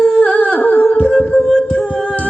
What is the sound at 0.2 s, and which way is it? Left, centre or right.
Humming, left.